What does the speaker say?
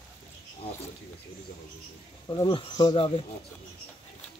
আচ্ছা ঠিক আছে, ওটি যাবে। যাবে। আচ্ছা।